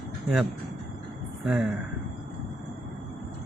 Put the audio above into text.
นี่ครับ